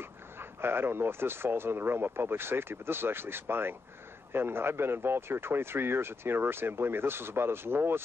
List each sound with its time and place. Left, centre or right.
0.0 s speech: right